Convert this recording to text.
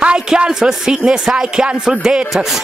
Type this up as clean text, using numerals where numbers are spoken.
I cancel sickness. I cancel death.